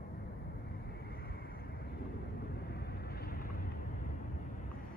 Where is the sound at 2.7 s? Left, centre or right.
Left.